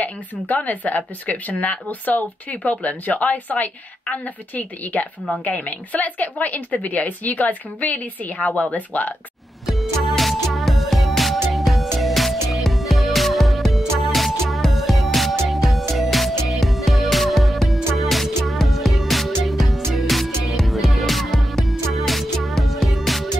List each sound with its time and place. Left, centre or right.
0.0 s speech: left
10.0 s music: centre